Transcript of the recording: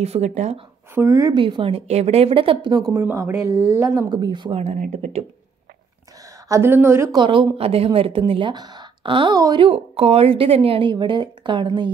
Beef കിട്ടുക. Full ബീഫാണ്. എവിടെ എവിടെ തപ്പി നോക്കുമ്പോഴും അവിടെ എല്ലാം നമുക്ക് ബീഫ് കാണാനായിട്ട് പറ്റും. അതിലൊന്നും ഒരു കുറവും അദ്ദേഹം വരുത്തുന്നില്ല. ആ ഒരു ക്വാളിറ്റി തന്നെയാണ് ഇവിടെ കാണുന്ന.